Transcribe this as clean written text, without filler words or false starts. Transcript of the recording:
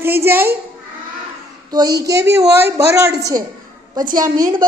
થઈ જાય તો એ કેવી હોય? બરડ છે. પછી આ મીણ.